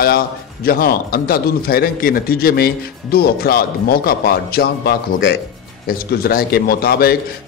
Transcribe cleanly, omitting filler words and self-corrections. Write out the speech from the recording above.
आया, जहां अंधाधुंध फायरिंग के नतीजे में दो अफराद मौका पर जान बाक हो गए। रेस्क्यू ज़राए के मुताबिक।